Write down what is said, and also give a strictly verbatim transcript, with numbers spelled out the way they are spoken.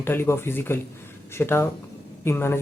Mentally বা physically, সেটা team management.